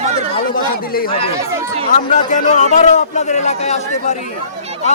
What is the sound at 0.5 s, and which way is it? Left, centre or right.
A man's voice, left.